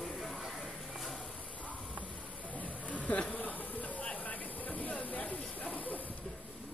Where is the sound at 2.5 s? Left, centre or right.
Left.